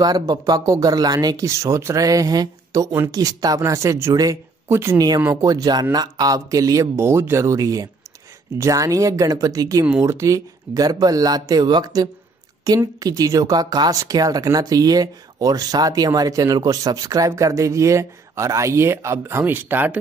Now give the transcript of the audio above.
बार बप्पा को घर लाने की सोच रहे हैं तो उनकी स्थापना से जुड़े कुछ नियमों को जानना आपके लिए बहुत जरूरी है। जानिए गणपति की मूर्ति घर पर लाते वक्त किन की चीज़ों का खास ख्याल रखना चाहिए और साथ ही हमारे चैनल को सब्सक्राइब कर दीजिए। और आइए अब हम स्टार्ट।